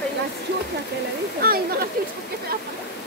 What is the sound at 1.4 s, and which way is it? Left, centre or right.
Speech, right.